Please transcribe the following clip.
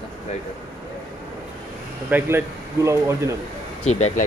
গাড়িটার। ব্যাকলাইটগুলো অরিজিনাল? জি, ব্যাকলাইট।